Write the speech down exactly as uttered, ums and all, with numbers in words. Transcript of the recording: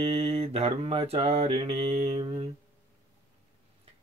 धर्मचारिणीम्।